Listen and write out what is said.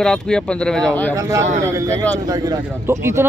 रात को या 15 में जाओगे आप? तो इतना।